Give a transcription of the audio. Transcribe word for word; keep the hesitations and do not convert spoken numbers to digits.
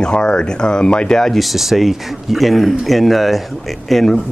Hard. Um, my dad used to say, in, in, uh, in